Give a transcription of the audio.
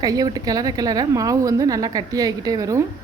கையை விட்டு கிளற கிளற மாவு வந்து நல்லா கட்டியாகிக்கிட்டே வரும்.